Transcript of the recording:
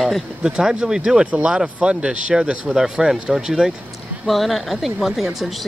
The times that we do, it's a lot of fun to share this with our friends, don't you think? Well, and I think one thing that's interesting.